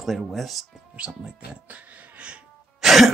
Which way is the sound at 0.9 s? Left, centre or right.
Right.